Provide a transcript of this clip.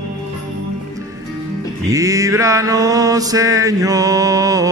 Líbranos, Señor.